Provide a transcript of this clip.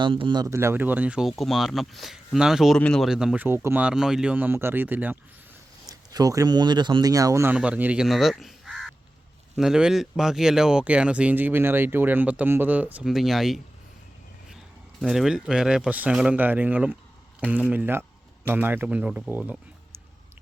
എന്താണെന്ന് അറിയത്തില്ല. അവർ പറഞ്ഞ് ഷോക്ക് മാറണം എന്നാണ് ഷോറൂമിൽ നിന്ന് പറയുന്നത്. നമ്മൾ ഷോക്ക് മാറണോ ഇല്ലയോ എന്ന് നമുക്കറിയത്തില്ല. ഷോക്കിന് 3 രൂപ സംതിങ് ആവുമെന്നാണ് പറഞ്ഞിരിക്കുന്നത്. നിലവിൽ ബാക്കിയെല്ലാം ഓക്കെയാണ്. CNGക്ക് പിന്നെ റേറ്റ് കൂടി 89 സംതിങ് ആയി. നിലവിൽ വേറെ പ്രശ്നങ്ങളും കാര്യങ്ങളും ഒന്നുമില്ല. നന്നായിട്ട് മുന്നോട്ട് പോകുന്നു.